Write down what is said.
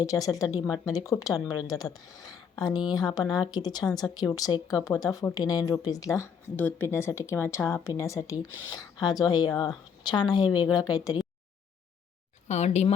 घ्यायचे असेल तर डीमार्टमध्ये खूप छान मिळून जातात. आणि हा पण हा किती छानसा क्यूटसा एक कप होता 49 रुपीजला, दूध पिण्यासाठी किंवा चहा पिण्यासाठी. हा जो आहे छान आहे, वेगळं काहीतरी. डीमार्ट.